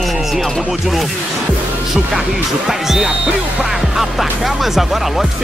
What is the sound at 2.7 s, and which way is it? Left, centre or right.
Music, centre.